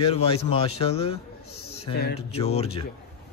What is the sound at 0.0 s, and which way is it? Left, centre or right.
A man's voice, centre.